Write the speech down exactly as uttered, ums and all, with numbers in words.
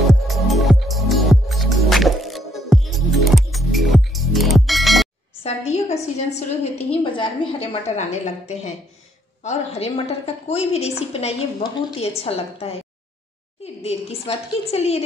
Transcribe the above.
सर्दियों का सीजन शुरू होते ही बाजार में हरे मटर आने लगते हैं और हरे मटर का कोई भी रेसिपी बनाइए बहुत ही अच्छा लगता है। फिर देर किस बात की, चलिए।